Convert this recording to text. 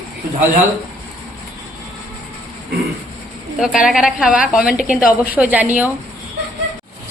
ঝাল ঝাল। তো কারা কারা খাওয়া কমেন্টে কিন্তু অবশ্যই জানিও।